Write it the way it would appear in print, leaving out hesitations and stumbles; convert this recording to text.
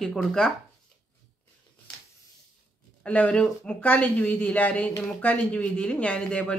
കൊടുക്കുക. അല്ല, ഒരു 3/4 ഇഞ്ച് വീതിയിൽ, 3/4 ഇഞ്ച് വീതിയിൽ ഞാൻ ഇതേപോലെ.